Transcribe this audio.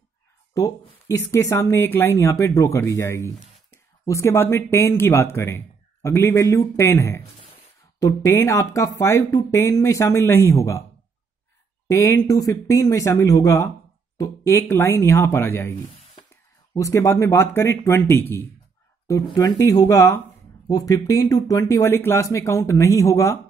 तो इसके सामने एक लाइन यहां पे ड्रॉ कर दी जाएगी। उसके बाद में 10 की बात करें, अगली वैल्यू 10 है, तो 10 आपका 5 टू 10 में शामिल नहीं होगा, 10 टू 15 में शामिल होगा, तो एक लाइन यहां पर आ जाएगी। उसके बाद में बात करें 20 की, तो 20 होगा वो 15 टू 20 वाली क्लास में काउंट नहीं होगा।